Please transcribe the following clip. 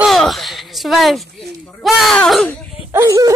Oh, survived. Wow!